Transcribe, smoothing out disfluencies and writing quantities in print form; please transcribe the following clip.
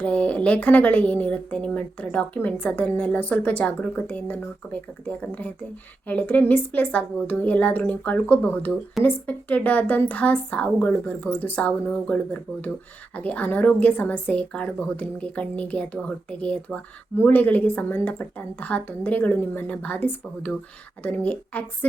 ಲೇಖನಗಳು ಏನಿರುತ್ತೆ ನಿಮ್ಮ ಹತ್ರ, ಡಾಕ್ಯುಮೆಂಟ್ಸ್, ಅದನ್ನೆಲ್ಲ ಸ್ವಲ್ಪ ಜಾಗರೂಕತೆಯಿಂದ ನೋಡ್ಕೋಬೇಕಾಗುತ್ತೆ. ಯಾಕಂದರೆ ಹೇಳಿದರೆ ಮಿಸ್ಪ್ಲೇಸ್ ಆಗ್ಬೋದು, ಎಲ್ಲಾದರೂ ನೀವು ಕಳ್ಕೊಬಹುದು, ಅನ್ಎಕ್ಸ್ಪೆಕ್ಟೆಡ್ ಆದಂತಹ ಸಾವುಗಳು ಬರ್ಬೋದು, ಸಾವು ನೋವುಗಳು ಬರ್ಬೋದು. ಹಾಗೆ ಅನಾರೋಗ್ಯ ಸಮಸ್ಯೆ ಕಾಡಬಹುದು ನಿಮಗೆ. ಕಣ್ಣಿಗೆ ಅಥವಾ ಹೊಟ್ಟೆಗೆ ಅಥವಾ ಮೂಳೆಗಳಿಗೆ ಸಂಬಂಧಪಟ್ಟಂತಹ ತೊಂದರೆಗಳು ನಿಮ್ಮನ್ನು ಬಾಧಿಸಬಹುದು. ಅಥವಾ ನಿಮಗೆ.